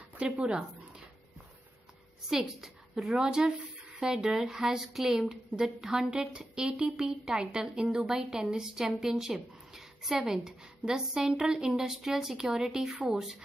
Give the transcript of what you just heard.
Tripura. Sixth, Roger Federer has claimed the 100th ATP title in Dubai Tennis Championship. Seventh, the Central Industrial Security Force